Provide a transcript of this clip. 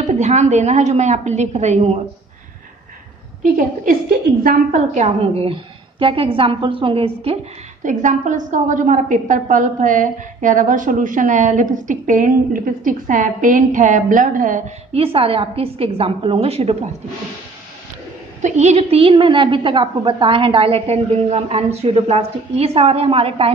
पे ध्यान देना है जो मैं यहाँ पे लिख रही हूँ, ठीक है। तो इसके एग्जाम्पल क्या होंगे, क्या क्या एग्जाम्पल्स होंगे इसके? तो एग्जाम्पल इसका होगा जो हमारा पेपर पल्प है या रबर सोल्यूशन है, lipstick paint, lipsticks है, पेंट है, ब्लड है, ये सारे आपके इसके एग्जाम्पल होंगे स्यूडोप्लास्टिक के। तो ये जो तीन मैंने अभी तक आपको बताए हैं, डायलेटेंट, बिंगम एंड स्यूडोप्लास्टिक, ये सारे हमारे टाइम।